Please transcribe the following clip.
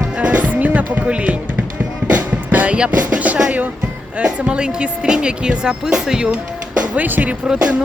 Зміна поколінь. Я поспішаю, це маленький стрім, який я записую ввечері проти.